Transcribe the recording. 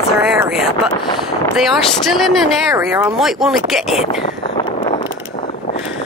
Area, but they are still in an area I might want to get in.